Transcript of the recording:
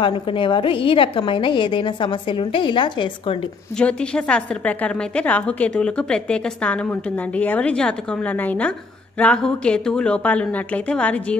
అనుకునేవారు ఈ రకమైన ఏదైనా సమస్యలుంటే ఇలా చేసుకోండి. జ్యోతిష శాస్త్ర ప్రకారం అయితే రాహుకేతువులకు ప్రత్యేక స్థానం ఉంటుందండి. ఎవరి జాతకంలోనైనా రాహువు కేతువు లోపాలు ఉన్నట్లయితే వారి